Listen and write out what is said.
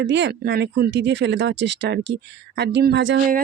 দিয়ে মানে খুন্তি দিয়ে ফেলে দেওয়ার চেষ্টা আর কি। আর ডিম ভাজা হয়ে গেছে।